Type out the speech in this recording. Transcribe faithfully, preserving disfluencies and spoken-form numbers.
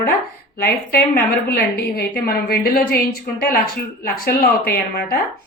కూడా life time memorable అండి. ఇవైతే మనం వెండిలో చేయించుకుంటే లక్షలు లక్షల్లో అవుతాయి అన్నమాట.